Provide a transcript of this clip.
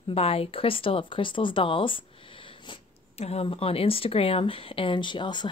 By Crystal of Crystal's Dolls on Instagram, and she also